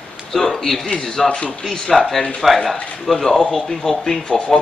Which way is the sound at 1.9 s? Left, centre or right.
Centre.